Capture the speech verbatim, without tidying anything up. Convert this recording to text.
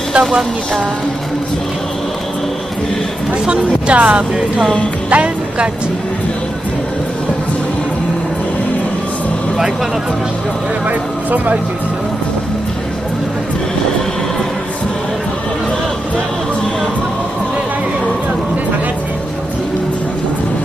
다고 합니다. 손자부터 딸까지. 마이크 하나 더 주시죠. 네, 마이크, 무선 마이크 있어요.